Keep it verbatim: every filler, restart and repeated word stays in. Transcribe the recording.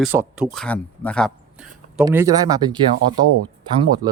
สดทุกคันนะครับ ตรงนี้จะได้มาเป็นเกียร์ออโต้ทั้งหมดเลย